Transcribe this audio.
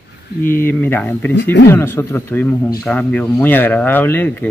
Y mira, en principio nosotros tuvimos un cambio muy agradable que